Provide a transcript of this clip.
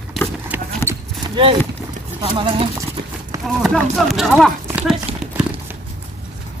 Tama lang yan. Oh, Awa.